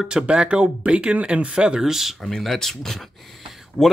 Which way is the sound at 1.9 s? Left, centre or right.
Centre.